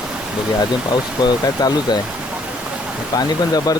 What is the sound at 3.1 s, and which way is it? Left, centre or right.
Speech, left.